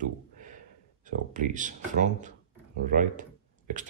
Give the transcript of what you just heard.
2. So please, front, right, extra.